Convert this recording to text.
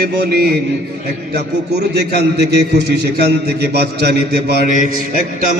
বলেন, একটা কুকুর যেখান থেকে খুশি সেখান থেকে বাচ্চা নিতে পারে, একটা।